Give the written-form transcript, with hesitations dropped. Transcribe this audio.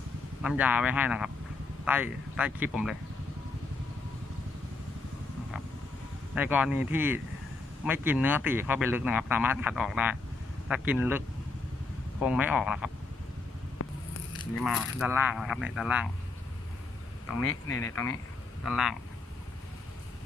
น้ำยาไว้ให้นะครับ ใต้คลิปผมเลย นะครับ ในกรณีที่ ไม่กินเนื้อสีเข้าไปลึกนะครับ สามารถขัดออกได้ ถ้ากินลึก คงไม่ออกนะครับ นี่มาด้านล่างนะครับเนี่ยด้านล่าง ตรงนี้นี่ตรงนี้ด้านล่าง